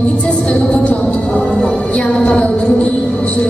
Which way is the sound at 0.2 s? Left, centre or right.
Left.